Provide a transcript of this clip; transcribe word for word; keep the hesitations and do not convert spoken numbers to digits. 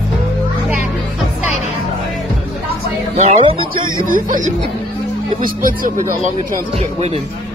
Yeah, I'm staying here. No, I don't think you, if, you, if, if we split up, we've got a longer chance of getting winning.